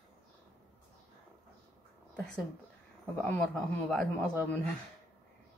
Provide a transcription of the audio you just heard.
تحسب بعمرها، هم بعدهم أصغر منها.